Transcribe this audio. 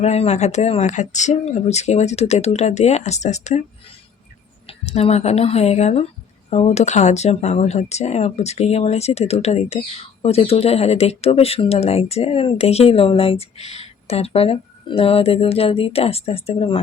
আমি মাখাচ্ছি। পুচকে বলছি তুই তেঁতুলটা দিয়ে আস্তে আস্তে মাখানো হয়ে গেল। ও তো খাওয়ার জন্য পাগল হচ্ছে। এবার পুচকিকে বলেছি তেঁতুলটা দিতে, ও তেঁতুলটা হাতে দেখতেও বেশ সুন্দর লাগছে, দেখেই লোভ লাগছে। তারপরে তেঁতুল জল দিতে আস্তে আস্তে করে।